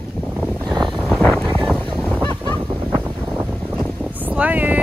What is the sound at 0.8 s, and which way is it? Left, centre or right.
Wind noise, centre.